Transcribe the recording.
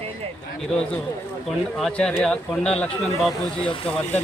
ఈరోజు ఆచార్య కొండా లక్ష్మణ్ బాపూజీ యొక్క.